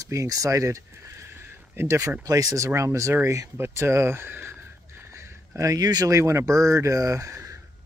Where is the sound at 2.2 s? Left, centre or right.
Right.